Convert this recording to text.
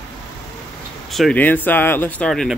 Show you the inside. Let's start in the